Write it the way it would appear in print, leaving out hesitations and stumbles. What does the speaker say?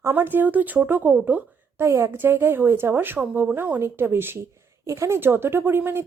আমার যেহেতু ছোট কৌটো, তাই এক জায়গায় হয়ে যাওয়ার সম্ভাবনা অনেকটা বেশি। এখানে যতটা পরিমাণে